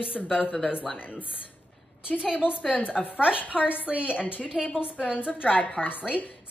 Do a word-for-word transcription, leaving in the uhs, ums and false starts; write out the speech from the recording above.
Use of both of those lemons. Two tablespoons of fresh parsley and two tablespoons of dried parsley.